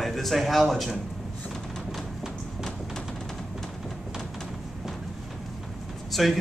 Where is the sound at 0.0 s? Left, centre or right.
Centre.